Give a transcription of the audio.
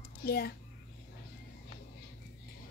Yeah.